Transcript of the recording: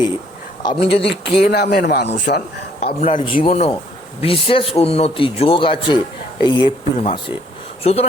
আপনি যদি কে নামের মানুষ হন, আপনার জীবনেও বিশেষ উন্নতি যোগ আছে এই এপ্রিল মাসে। সুতরাং।